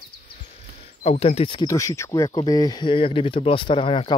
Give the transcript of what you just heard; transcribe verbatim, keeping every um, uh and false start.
Autenticky trošičku, jakoby, jak kdyby to byla stará nějaká.